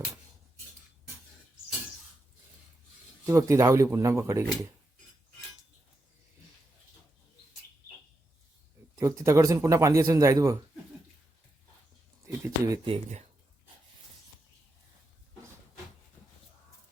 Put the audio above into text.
ती बघ, ती धावली पुन्हा पकडे गेली. ती बघ, ती तगडसून पुन्हा पांदी असून जायत बघ. ती तिची भीती एकदा.